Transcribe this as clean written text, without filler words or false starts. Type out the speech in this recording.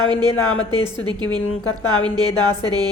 കർത്താവിന്റെ നാമത്തെ സ്തുതിക്കുവിൻ. കർത്താവിന്റെ ദാസരെ,